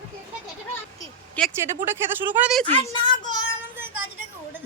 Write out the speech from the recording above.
Cake চেটে পুটে খেতে শুরু করে দিয়েছিস? না গো, আমাকে কাজটাকে।